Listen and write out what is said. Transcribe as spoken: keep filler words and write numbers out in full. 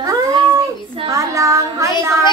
Ay, halang, halang.